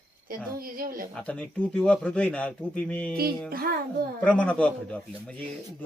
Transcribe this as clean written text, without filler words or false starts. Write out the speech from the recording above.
त्या दोघी जेवल्या. आता मी टोपी वापरतोय ना, टोपी मी प्रमाणात वापरतो आपल्या म्हणजे.